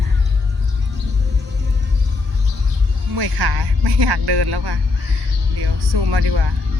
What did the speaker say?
เมื่อยขาไม่อยากเดินแล้วค่ะ เดี๋ยวซูมมาดีกว่า